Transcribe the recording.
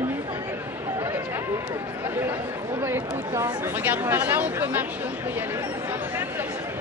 Bon bah écoute, hein. Regarde par là, on peut marcher, on peut y aller.